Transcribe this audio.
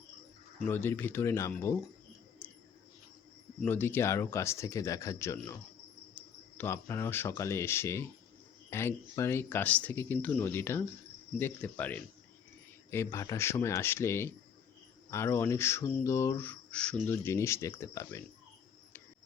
নদীর ভিতরে নামবো নদীকে আরও কাছ থেকে দেখার জন্য। তো আপনারাও সকালে এসে একবারে কাছ থেকে কিন্তু নদীটা দেখতে পারেন। এই ভাটার সময় আসলে আরও অনেক সুন্দর সুন্দর জিনিস দেখতে পাবেন।